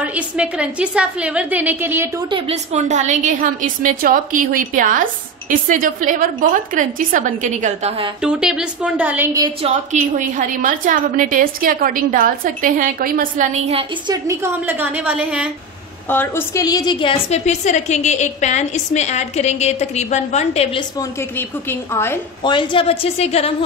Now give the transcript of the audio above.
और इसमें क्रंची सा फ्लेवर देने के लिए 2 टेबलस्पून डालेंगे हम इसमें चॉप की हुई प्याज। इससे जो फ्लेवर बहुत क्रंची सा बन के निकलता है। 2 टेबलस्पून डालेंगे चॉप की हुई हरी मिर्च, आप अपने टेस्ट के अकॉर्डिंग डाल सकते हैं, कोई मसला नहीं है। इस चटनी को हम लगाने वाले हैं और उसके लिए जी गैस पे फिर से रखेंगे एक पैन, इसमें ऐड करेंगे तकरीबन 1 टेबलस्पून के करीब cooking oil. Oil जब अच्छे से गर्म हो